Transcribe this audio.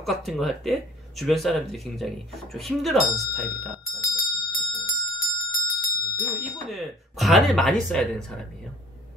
같은 거 할 때 주변 사람들이 굉장히 좀 힘들어하는 스타일이다 라는 말씀을 드리고, 그리고 이분은 관을 많이 써야 되는 사람이에요.